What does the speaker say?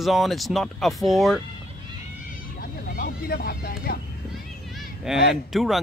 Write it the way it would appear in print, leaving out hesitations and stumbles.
On, it's not a four. And 2 runs.